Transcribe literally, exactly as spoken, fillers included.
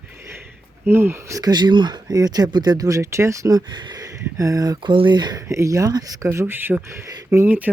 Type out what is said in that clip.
Ну, скажімо, і це буде дуже чесно, е, коли я скажу, що мені це.